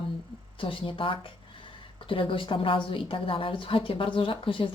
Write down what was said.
coś nie tak któregoś tam razu i tak dalej. Ale słuchajcie, bardzo rzadko się